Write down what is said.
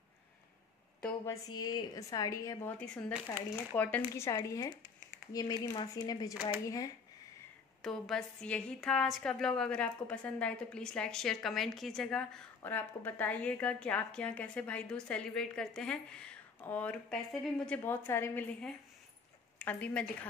तो बस ये साड़ी है, बहुत ही सुंदर साड़ी है, कॉटन की साड़ी है, ये मेरी मासी ने भिजवाई है। तो बस यही था आज का ब्लॉग। अगर आपको पसंद आए तो please like share comment कीजिएगा और आपको बताइएगा कि आपके यहाँ कैसे भाई दूज सेलिब्रेट करते हैं। और पैसे भी मुझे बहुत सारे मिले हैं, अभी मैं दिखा।